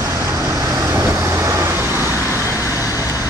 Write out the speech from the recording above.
(no speech)